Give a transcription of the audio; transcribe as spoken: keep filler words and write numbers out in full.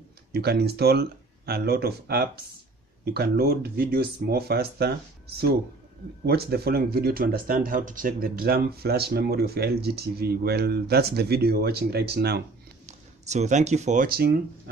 You can install a lot of apps. You can load videos more faster. So watch the following video to understand how to check the D RAM flash memory of your L G T V. Well, that's the video you're watching right now. So thank you for watching.